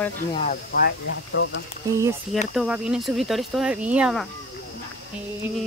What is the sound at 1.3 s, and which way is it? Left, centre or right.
Speech, left.